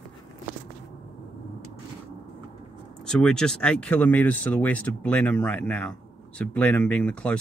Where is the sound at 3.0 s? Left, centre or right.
Centre.